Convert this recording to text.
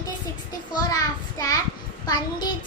1964 after Pandit.